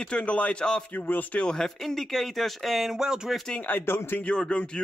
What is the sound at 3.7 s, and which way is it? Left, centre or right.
Speech, left.